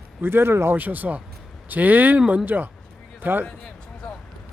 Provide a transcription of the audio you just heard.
의대를 나오셔서 제일 먼저 대한